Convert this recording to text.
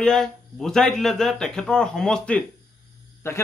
বুজাই দিলে যে তেখেতৰ সমষ্টিত।